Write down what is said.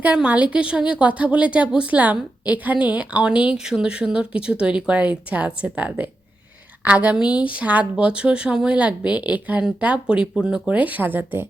এখানকার মালিকের সঙ্গে কথা বলে যা বুঝলাম, এখানে অনেক সুন্দর সুন্দর কিছু তৈরি করার ইচ্ছা আছে তাদের। আগামী 7 বছর সময় লাগবে এখানটা পরিপূর্ণ করে সাজাতে।